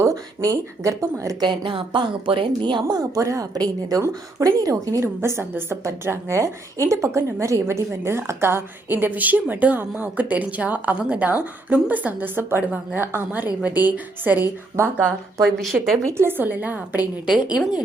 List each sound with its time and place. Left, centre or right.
0.0 s speech: right
1.4 s a woman's voice: right
2.9 s a woman's voice: right
15.4 s speech: centre
16.0 s a woman's voice: right
17.5 s speech: centre